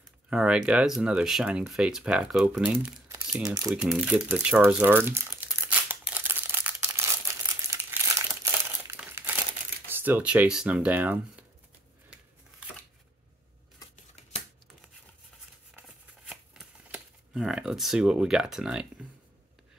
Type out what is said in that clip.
Alright guys, another Shining Fates pack opening. Seeing if we can get the Charizard. Still chasing them down. Alright, let's see what we got tonight.